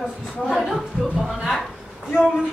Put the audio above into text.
Har du lurt hvorfor han er? Ja, men.